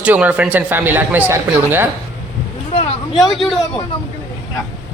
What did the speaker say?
உங்களோட friends and family எல்லாருக்குமே share பண்ணி விடுங்க. நீ அமுக்கி விடு பாப்போம்.